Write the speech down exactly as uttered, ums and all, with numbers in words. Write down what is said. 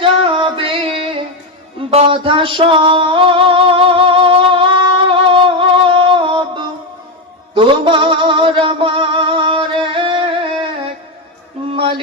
যাবে বাধা সব, তোমার আমার এক মালিক।